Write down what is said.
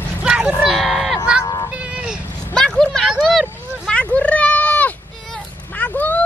মাগুর মাগুর মাগুর মাগুর রে মাগুর।